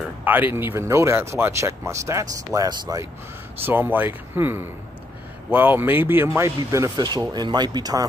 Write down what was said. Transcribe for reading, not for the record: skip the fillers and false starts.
I didn't even know that until I checked my stats last night. So I'm like, well, maybe it might be beneficial and might be time.